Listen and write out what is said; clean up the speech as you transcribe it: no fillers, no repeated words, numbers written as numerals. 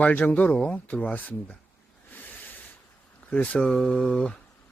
발 정도로 들어왔습니다. 그래서.